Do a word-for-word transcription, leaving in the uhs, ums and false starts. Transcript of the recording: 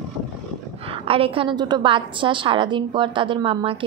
আর এখানে দুটো বাচ্চা সারাদিন পর তাদের মাম্মাকে।